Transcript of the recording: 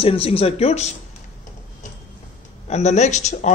Sensing circuits. And the next